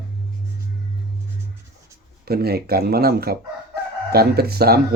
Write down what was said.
เพิ่นให้กันมานำครับ กันเป็น